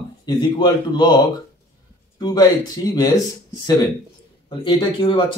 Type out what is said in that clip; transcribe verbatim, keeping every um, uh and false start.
Is equal to log two by three base seven. তাহলে এটা কি হবে বাচ্চা?